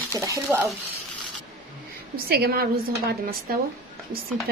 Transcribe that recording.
كده حلوة قوي. بصوا يا جماعة الرز اهو بعد ما استوى، بصي.